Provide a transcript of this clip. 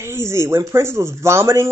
Crazy. When Princess was vomiting.